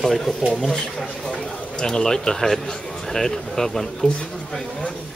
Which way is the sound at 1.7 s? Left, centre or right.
Centre.